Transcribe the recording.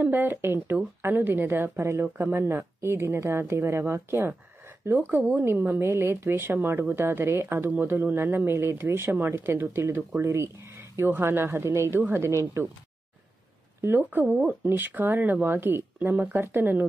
December 8, ಅನುದಿನದ ಪರಲೋಕ ಮನ್ನಾ. ಈ ದಿನದ ದೇವರ ವಾಕ್ಯ: ಲೋಕವು ನಿಮ್ಮ ಮೇಲೆ ದ್ವೇಷ ಮಾಡುವುದಾದರೆ ಅದು ಮೊದಲು ನನ್ನ ಮೇಲೆ ದ್ವೇಷ ಮಾಡಿತೆಂದು ತಿಳಿದುಕೊಳ್ಳಿರಿ. ಯೋಹಾನ 15:18. ಲೋಕವು ನಿಷ್ಕಾರಣವಾಗಿ ನಮ್ಮ ಕರ್ತನನ್ನು